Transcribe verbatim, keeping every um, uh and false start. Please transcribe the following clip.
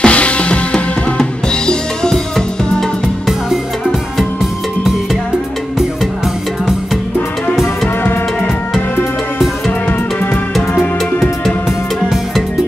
(no speech)